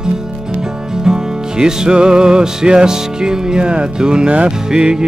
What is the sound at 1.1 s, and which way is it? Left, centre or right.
Music, right.